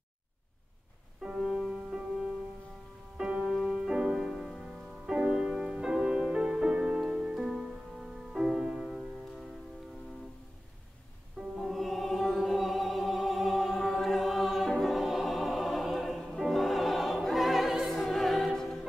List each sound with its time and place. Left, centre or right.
1.2 s music: centre
11.5 s music: centre